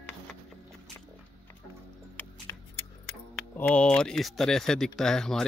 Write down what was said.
और इस तरह से दिखता है हमारे।